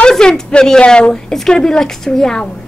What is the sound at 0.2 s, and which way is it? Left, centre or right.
A woman's voice, centre.